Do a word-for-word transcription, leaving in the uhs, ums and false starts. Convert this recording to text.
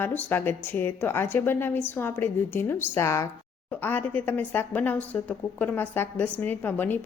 મારું સ્વાગત છે. તો આજે બનાવીશું આપણે દૂધીનું શાક. તો આ રીતે તમે શાક બનાવશો તો કુકરમાં શાક દસ મિનિટમાં બની.